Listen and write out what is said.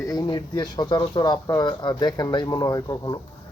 এই নেট দিয়ে সচরাচর আপনারা দেখেন নাই মনে হয় কখনো।